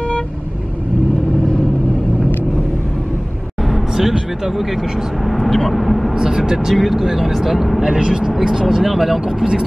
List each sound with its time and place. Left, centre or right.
3.7 s vehicle: centre
5.2 s speech: centre
6.1 s speech: right
6.7 s speech: centre
7.8 s speech: right; by 9.5 s centre